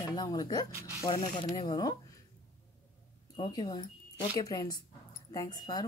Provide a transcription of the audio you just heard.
எல்லாம் உங்களுக்கு உடனே உடனே வரும். ஓகேவா? Okay friends, thanks for.